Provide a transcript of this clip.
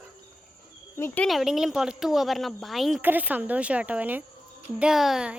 മിട്ടുവിന് എവിടെയെങ്കിലും പുറത്ത് പോകാൻ പറഞ്ഞാൽ ഭയങ്കര സന്തോഷം കേട്ടോ അവന്. ഇതാ.